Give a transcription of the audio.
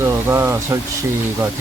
설치가.